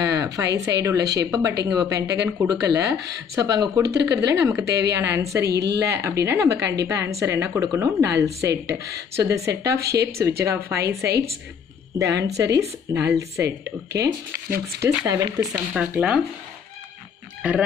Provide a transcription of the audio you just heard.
Five side உள்ள shape. But இங்கே Pentagon கொடுக்கல. ஸோ அப்போ அங்கே கொடுத்துருக்கிறதுல நமக்கு தேவையான ஆன்சர் இல்லை அப்படின்னா நம்ம கண்டிப்பாக ஆன்சர் என்ன கொடுக்கணும்? Null set. So the set of shapes which have five sides, the answer is null set. Okay, next seventh sum பார்க்கலாம்.